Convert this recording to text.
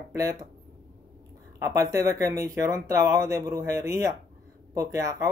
Completo. Aparte de que me hicieron trabajo de brujería, porque acá.